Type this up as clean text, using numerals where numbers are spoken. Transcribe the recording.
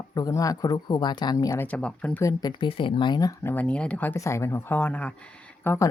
ดูกันว่าครูครูบาอาจารย์มีอะไรจะบอกเพื่อนๆเป็นพิเศษไหมเนาะในวันนี้แล้วเดี๋ยวค่อยไปใส่เป็นหัวข้อนะคะ ก็ก่อน